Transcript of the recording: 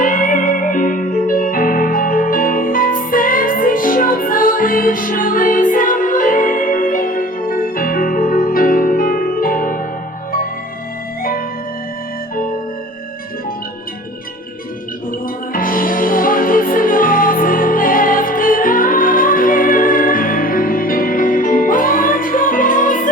В серці, щоб залишилися ми. Плаче мати, сльози не втирає, батько.